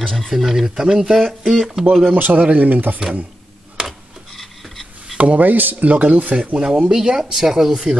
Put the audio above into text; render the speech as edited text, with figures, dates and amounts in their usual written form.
Que se encienda directamente y volvemos a dar alimentación. Como veis, lo que luce una bombilla se ha reducido.